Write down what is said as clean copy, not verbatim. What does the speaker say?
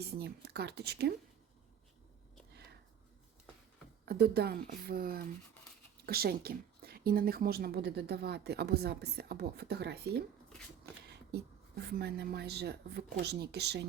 Різні карточки. Додам в кишеньки, і на них можна буде додавати або записи, або фотографії. І в мене майже в кожній кишені.